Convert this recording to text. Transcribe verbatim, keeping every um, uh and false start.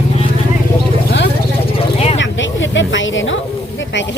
ได้ไปเลยเนาะได้ไปก็